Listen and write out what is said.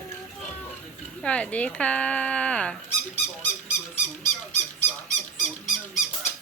สวัสดีค่ะ